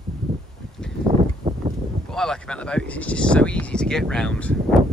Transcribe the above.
What I like about the boat is it's just so easy to get round.